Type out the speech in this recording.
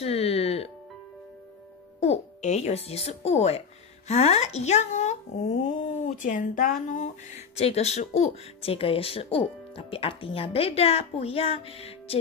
是物，诶，有也是物诶，啊，一样哦，哦，简单哦，这个是物，这个也是物，tapi artinya beda，不一样。这。